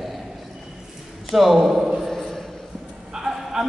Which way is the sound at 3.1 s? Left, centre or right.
Centre.